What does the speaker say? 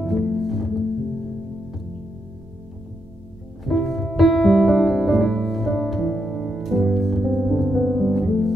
(no speech)